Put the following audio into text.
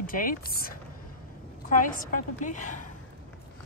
Dates Christ, probably.